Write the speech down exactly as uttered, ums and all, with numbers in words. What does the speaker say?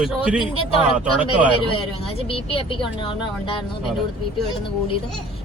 ഇത്തിരി സ്ട്രോക്കിന്റെ ആ തുടക്കം തുടക്കമായിരുന്നു. വരുമായിരുന്നു. ബി പി അപ്പിക്ക് ഉണ്ടായിരുന്നു. പിന്നെ കൊടുത്ത് ബി പി പെട്ടെന്ന് കൂടിയതും.